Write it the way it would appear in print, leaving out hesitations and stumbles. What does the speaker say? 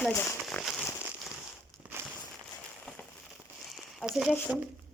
Açacaktım.